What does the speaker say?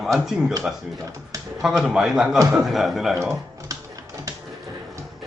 안 튀긴 것 같습니다. 화가 좀 많이 난 것 같다는 생각 안 드나요?